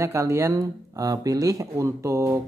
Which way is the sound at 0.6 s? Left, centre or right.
Right.